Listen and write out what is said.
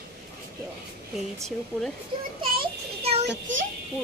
তো এই যে উপরে।